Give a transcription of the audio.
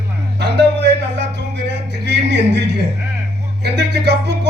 அந்த முதல் நல்லா தூங்குறேன். திடீர்னு எந்திரிக்கிறேன். எந்திரிச்சு கப்பு.